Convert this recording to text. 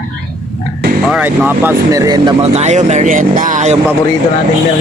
Alright mga paps, merienda muna tayo. Merienda, yung paborito nating merienda.